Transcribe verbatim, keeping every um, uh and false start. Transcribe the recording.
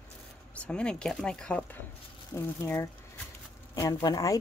So I'm gonna get my cup in here, and when I